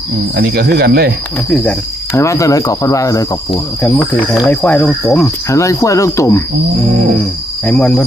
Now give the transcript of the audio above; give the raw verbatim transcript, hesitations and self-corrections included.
อืมอันนี้ก็คือกันเลย มันคือกัน ให้ว่าแต่ไหนกอบเพิ่นว่าแต่ไหนกอบปู กันบ่ถือให้ไล่ควายลงตม ให้ไล่ควายเรื่องตุ่ม อืมให้มวนบ่